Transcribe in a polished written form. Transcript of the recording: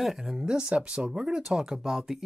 And in this episode, we're going to talk about the